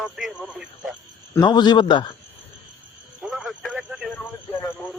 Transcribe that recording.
No buzí bodda.